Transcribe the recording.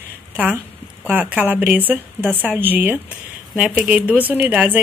tá? Com a calabresa da Sadia, né? Peguei duas unidades.